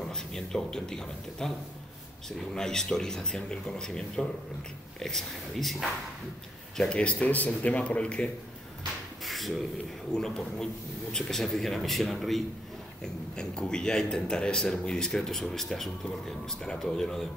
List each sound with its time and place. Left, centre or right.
0.1 s speech: centre
6.8 s speech: centre
9.2 s a sound: centre
10.1 s speech: centre
13.0 s speech: centre